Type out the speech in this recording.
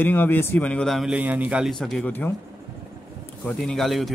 Bearing of AC भनेको त हामीले यहाँ निकालिसकेको थियौँ। कति निकालेको थियौँ?